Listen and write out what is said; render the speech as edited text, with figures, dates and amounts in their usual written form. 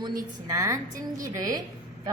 5분이 지난 찜기를.